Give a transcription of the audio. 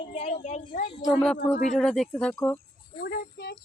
তোমরা পুরো ভিডিওটা দেখতে থাকো।